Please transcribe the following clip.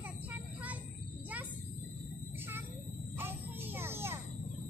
The temple just come here.